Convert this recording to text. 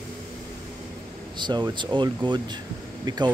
So it's all good because.